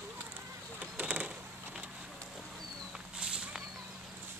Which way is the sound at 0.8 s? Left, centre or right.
Right.